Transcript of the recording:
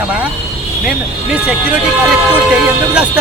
మేము మీ security correct ఉంటే ఎందుకు?